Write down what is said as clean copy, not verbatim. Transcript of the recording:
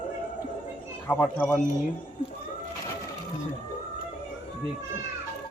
খাবার টাবার নিয়ে, ঠিক আছে? দেখছি।